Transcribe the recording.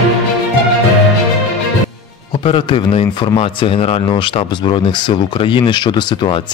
Оперативна інформація Генерального штабу Збройних сил України щодо ситуації.